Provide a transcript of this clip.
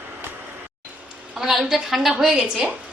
আমার আলুটা ঠান্ডা হয়ে গেছে।